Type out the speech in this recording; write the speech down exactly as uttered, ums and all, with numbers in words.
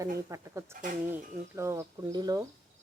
పట్టుకొచ్చుకొని ఇంట్లో ఒక కుండీలో.